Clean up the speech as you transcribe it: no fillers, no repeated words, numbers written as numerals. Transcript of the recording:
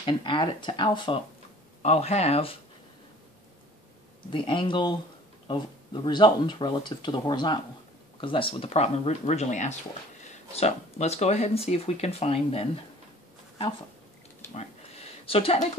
and add it to alpha, I'll have the angle of the resultant relative to the horizontal, because that's what the problem originally asked for. So let's go ahead and see if we can find then alpha. All right. So technically,